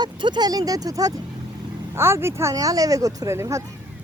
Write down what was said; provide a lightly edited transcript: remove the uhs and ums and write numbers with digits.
Tut elinde tut hadi. Al bir tane al eve götürelim hadi.